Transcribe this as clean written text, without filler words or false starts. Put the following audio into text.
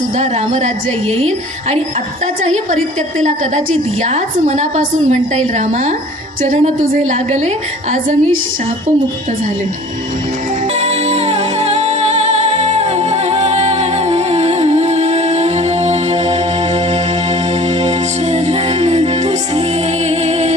सुद्धा रामराज्य येईल आणि आत्ताच्याही परित्यक्तेला कदाचित याच मनापासून म्हणता येईल, रामा चरण तुझे लागले आज मी शापमुक्त झाले. चरण तुझे.